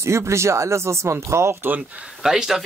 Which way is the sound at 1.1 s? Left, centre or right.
Right.